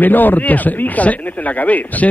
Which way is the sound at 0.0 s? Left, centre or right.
Left.